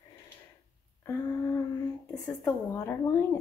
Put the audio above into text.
This is the water line.